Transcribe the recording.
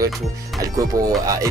Wetu alikuwepo.